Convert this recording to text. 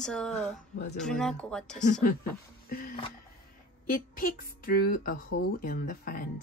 맞아. 불날 것 같았어. It peeks through a hole in the fence.